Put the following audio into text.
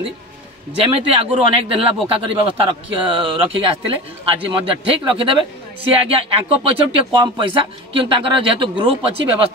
ଯେମିତି ଆଗରୁ ଅନେକ ଦିନ ହେଲା ବୋକା କରି ବ୍ୟବସ୍ଥା ରଖିକି ଆସିଥିଲେ, ଆଜି ମଧ୍ୟ ଠିକ୍ ରଖିଦେବେ। ସିଏ ଆଜ୍ଞା ୟାଙ୍କ ପଇସା ଟିକେ କମ୍ ପଇସା, କିନ୍ତୁ ତାଙ୍କର ଯେହେତୁ ଗ୍ରୁପ୍ ଅଛି ବ୍ୟବସ୍ଥା।